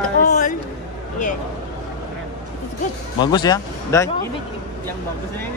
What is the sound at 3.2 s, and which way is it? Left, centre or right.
Speech, centre.